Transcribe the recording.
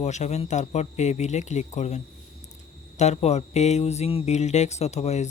বসাবেন, তারপর পে বিলে ক্লিক করবেন। তারপর পে ইউজিং বিলডেস্ক অথবা।